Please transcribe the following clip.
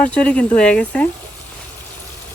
চচ্চড়ি কিন্তু হয়ে গেছে।